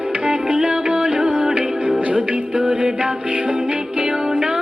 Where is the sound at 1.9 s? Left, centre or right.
Right.